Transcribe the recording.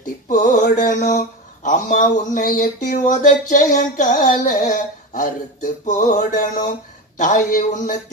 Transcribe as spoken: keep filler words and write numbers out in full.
போடணும். அம்மா உன்னை எட்டி உதச்ச என் கால அறுத்து போடணும். தாயே உன்னை.